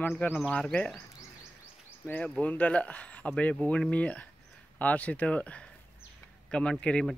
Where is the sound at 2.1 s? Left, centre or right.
Left.